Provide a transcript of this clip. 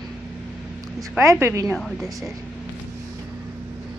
Subscribe if you know who this is.